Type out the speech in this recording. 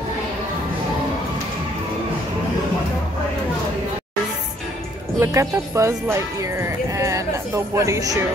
Look at the Buzz Lightyear and the Woody shoe.